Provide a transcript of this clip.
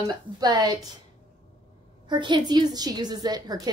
But her kids use, she uses it. Her kids